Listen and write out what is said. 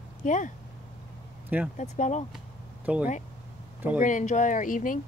Yeah. Yeah. That's about all. Totally. Right? Totally. We're going to enjoy our evening.